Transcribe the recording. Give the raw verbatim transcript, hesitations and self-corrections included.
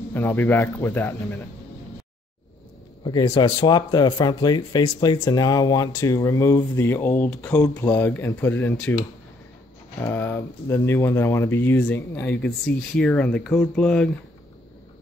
And I'll be back with that in a minute. Okay, so I swapped the front plate face plates, and now I want to remove the old code plug and put it into uh, the new one that I want to be using. Now you can see here on the code plug,